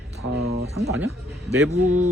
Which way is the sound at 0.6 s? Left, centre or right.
Centre.